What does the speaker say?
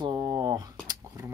そう。